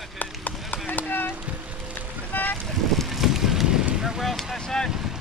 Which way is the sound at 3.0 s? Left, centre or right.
Centre.